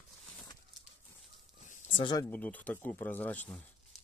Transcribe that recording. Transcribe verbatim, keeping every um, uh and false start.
Сажать будут в такую прозрачную.